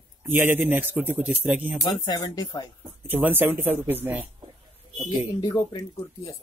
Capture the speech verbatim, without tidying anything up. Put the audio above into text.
ये आ जाती है नेक्स्ट कुर्ती कुछ इस तरह की यहाँ पर। One seventy five. अच्छा, one seventy five rupees में है। Okay, ये इंडिगो प्रिंट कुर्ती है सर।